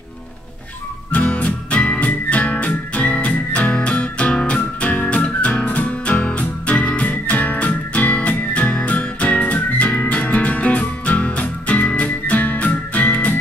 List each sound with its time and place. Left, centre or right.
1.1 s music: left